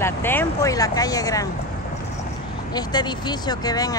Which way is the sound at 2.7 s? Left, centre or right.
Centre.